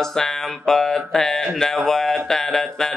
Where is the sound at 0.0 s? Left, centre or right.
Centre.